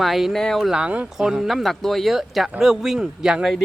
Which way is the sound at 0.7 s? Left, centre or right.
Centre.